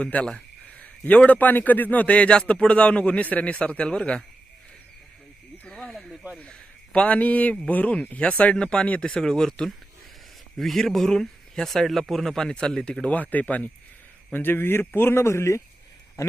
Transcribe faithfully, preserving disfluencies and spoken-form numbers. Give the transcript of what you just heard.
त्याला एवढं पाणी कधीच नव्हतं. हे जास्त पुढे जाऊ नको, निसऱ्या निसार त्याला बरं का. पाणी भरून ह्या साईडनं पाणी येते सगळं वरतून, विहीर भरून ह्या साईडला पूर्ण पाणी चाललंय, तिकडे वाहतंय पाणी. म्हणजे विहीर पूर्ण भरली आणि.